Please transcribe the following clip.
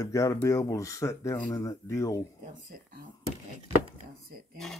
They've got to be able to sit down in that deal. They'll sit out. Okay. They'll sit down.